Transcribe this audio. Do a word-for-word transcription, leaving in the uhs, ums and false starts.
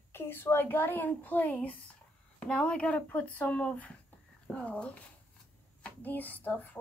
Okay, so I got it in place. Now I gotta put some of uh, these stuff.